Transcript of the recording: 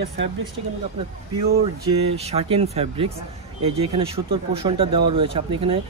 ফ্যাব্রিক্সটা কিন্তু আপনার পিওর যে শার্টিন ফ্যাব্রিক্স, এই যে এখানে সুতোর পোর্শনটা দেওয়া রয়েছে, আপনি এখানে।